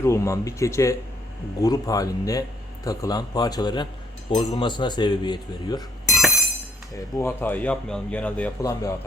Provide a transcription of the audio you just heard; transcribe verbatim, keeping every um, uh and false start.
Rulman bir keçe grup halinde takılan parçaların bozulmasına sebebiyet veriyor. E, bu hatayı yapmayalım. Genelde yapılan bir hata.